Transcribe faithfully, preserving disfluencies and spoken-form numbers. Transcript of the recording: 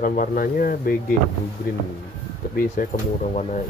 Warnanya B G, blue green, tapi saya akan menggunakan warna.